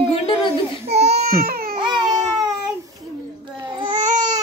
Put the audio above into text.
గుండు రుద్దు.